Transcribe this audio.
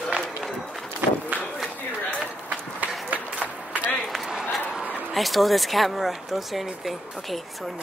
I stole this camera. Don't say anything. Okay, so now.